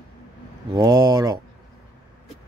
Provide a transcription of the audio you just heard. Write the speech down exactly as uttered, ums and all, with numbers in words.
Voilà.